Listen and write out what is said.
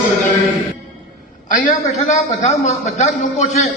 અહીંયા બેઠેલા બધા જ લોકો છે.